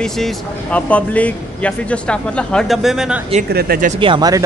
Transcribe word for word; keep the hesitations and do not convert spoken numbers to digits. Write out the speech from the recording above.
Public या फिर जो स्टाफ, मतलब हर डब्बे में ना एक रहता है। जैसे कि हमारे।